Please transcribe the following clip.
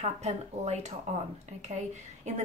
Happen later on, okay? In the